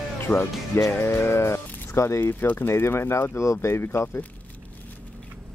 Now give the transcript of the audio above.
Truck, yeah. Scotty, you feel Canadian right now with your little baby coffee?